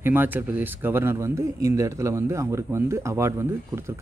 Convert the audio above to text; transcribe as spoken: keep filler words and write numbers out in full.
Himachal Pradesh governor வந்து இந்த இடத்துல வந்து அவருக்கு வந்து அவார்டு வந்து கொடுத்துருக்காங்க.